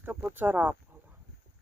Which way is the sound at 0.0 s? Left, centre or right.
Right.